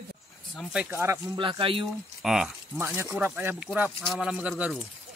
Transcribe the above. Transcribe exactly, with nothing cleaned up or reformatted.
Sampai ke Arab membelah kayu. Ah. Maknya kurap, ayah berkurap, malam-malam menggaru-garu.